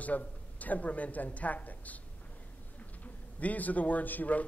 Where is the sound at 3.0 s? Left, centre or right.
Left.